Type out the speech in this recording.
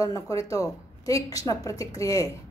ಕುರಿತು ತೀಕ್ಷ್ಣ ಪ್ರತಿಕ್ರಿಯೆ.